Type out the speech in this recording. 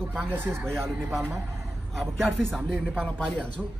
पाङ्गासियस भइहाल्यो नेपालमा, अब क्याटफिस हामीले नेपालमा पालिहाल्छौँ।